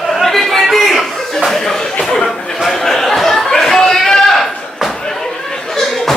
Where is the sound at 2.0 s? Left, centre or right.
Centre.